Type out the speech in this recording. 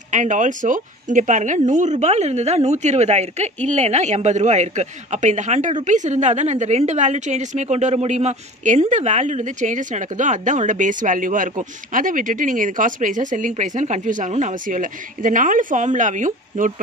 And also இங்கே பாருங்கள், 100 ரூபாயிலிருந்து தான் 120 ஆயிருக்கு, இல்லைன்னா 80 ரூபா ஆயிருக்கு. அப்போ இந்த 100 ருபீஸ் இருந்தால் தான் இந்த ரெண்டு வேல்யூ சேஞ்சஸ்மே கொண்டு வர முடியுமா? எந்த வேல்யூலேருந்து சேஞ்சஸ் நடக்குதோ அதுதான் உன்னோட பேஸ் வேல்யூவாக இருக்கும். அதை விட்டுட்டு நீங்கள் இந்த காஸ்ட் ப்ரைஸாக செல்லிங் ப்ரைஸான்னு கன்ஃபியூஸ் ஆகணும்னு அவசியம் இல்லை. இந்த நாலு ஃபார்முலாவையும் நோட்.